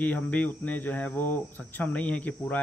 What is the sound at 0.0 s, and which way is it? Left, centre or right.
Speech, centre.